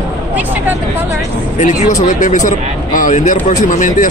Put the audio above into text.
El equipo se va a empezar a vender próximamente.